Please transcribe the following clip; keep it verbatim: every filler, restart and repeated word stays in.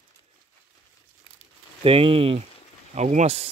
Tem algumas.